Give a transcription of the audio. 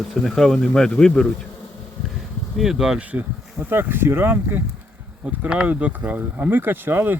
Це нехай вони мед виберуть. І далі. Отак всі рамки від краю до краю. А ми качали.